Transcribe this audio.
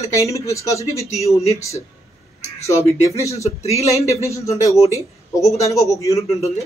Kinematic viscosity with units. So అవి definitions, 3 line definitions ఉంటాయి. ఒక్కొక్కటి ఒక్కొక్క దానికి ఒక్కొక్క యూనిట్ ఉంటుంది.